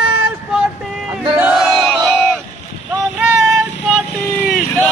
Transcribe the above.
Party! Congress party!